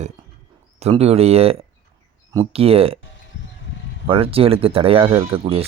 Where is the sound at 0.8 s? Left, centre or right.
Right.